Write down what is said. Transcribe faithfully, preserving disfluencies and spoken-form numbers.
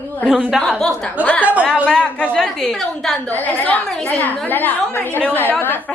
Preguntá. No, posta, No te estamos Pará, pará, jodiendo. Callate. Estoy preguntando. ¿Es hombre? Me dicen, no es ni hombre ni mujer. Preguntá otra.